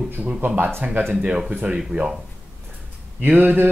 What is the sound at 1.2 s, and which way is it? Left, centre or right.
Speech, right.